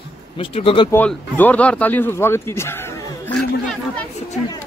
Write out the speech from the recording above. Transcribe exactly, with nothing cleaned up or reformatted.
Mister Gaggal Paul, जोरदार तालियों से स्वागत कीजिए।